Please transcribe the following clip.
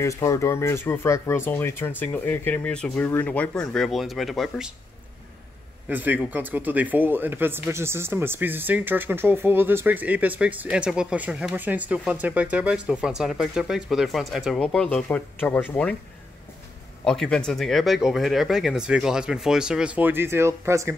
Mirrors, power door mirrors, roof rack rails only, turn signal indicator mirrors with rear window wiper and variable intermittent wipers. This vehicle comes equipped with a full independent suspension system with speed steering, charge control, four-wheel disc brakes, ABS brakes, anti-roll pressure and hammer chains, dual front impact airbags, dual front side impact airbags, with front anti-roll bar, low tire pressure warning, occupant sensing airbag, overhead airbag, and this vehicle has been fully serviced, fully detailed, press.